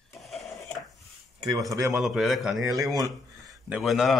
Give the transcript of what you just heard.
Krivo sam bio malo prije rekao, nije limun, nego je.